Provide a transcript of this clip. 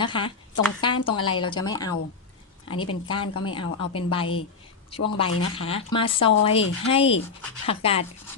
นะคะ ตรงก้านตรงอะไรเราจะไม่เอา อันนี้เป็นก้านก็ไม่เอา เอาเป็นใบช่วงใบนะคะ มาซอยให้ผักกาด